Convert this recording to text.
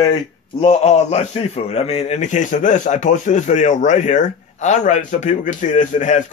Less seafood. I mean, in the case of this, I posted this video right here on Reddit so people can see this. It has